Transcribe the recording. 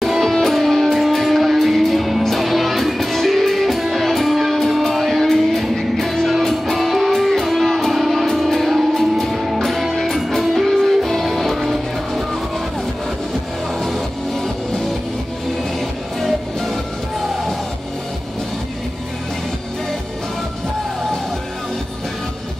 (no speech)